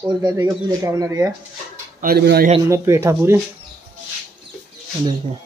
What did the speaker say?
और इधर देखिए पूजा क्या बना रही है, आज बनाई है इन्होंने पेठा पूरी। देखिए।